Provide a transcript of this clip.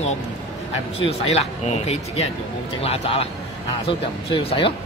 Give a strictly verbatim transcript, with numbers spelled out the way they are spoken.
我唔係唔需要洗啦，嗯屋企自己人用冇整邋遢啦，啊，所以就唔需要洗咯。